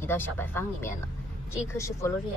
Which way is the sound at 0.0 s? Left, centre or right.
Centre.